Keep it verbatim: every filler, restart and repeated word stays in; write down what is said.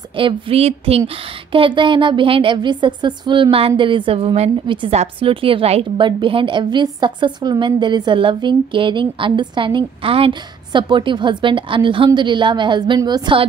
Everything. कहते हैं ना, behind every successful man there is a woman, which is absolutely right, but behind every successful man there is a loving, caring, understanding and supportive husband. अल्हम्दुलिल्लाह, my husband वो सारी।